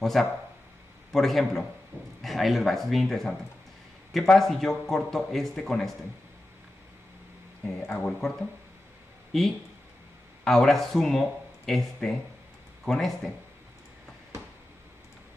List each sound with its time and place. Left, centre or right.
0.0 s speech: centre
1.9 s speech: right
2.2 s a man's voice: centre
7.8 s a man's voice: centre